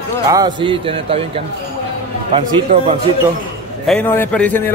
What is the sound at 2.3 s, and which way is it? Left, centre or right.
Speech, centre.